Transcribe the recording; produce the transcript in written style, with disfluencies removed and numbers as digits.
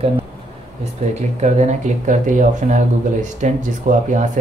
करना, इस पर क्लिक कर देना है। क्लिक करते ही ऑप्शन आएगा गूगल असिस्टेंट, जिसको आप यहाँ से।